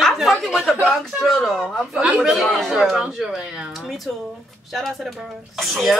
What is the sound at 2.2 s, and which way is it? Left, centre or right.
Speech, centre.